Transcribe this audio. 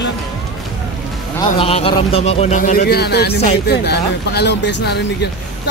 Ah, nakakaramdam ako ng ano dito, excitement, ha? Pangalawang beses narinig yan.